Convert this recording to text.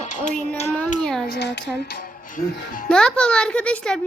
Oynamam ya zaten. Ne yapalım arkadaşlar?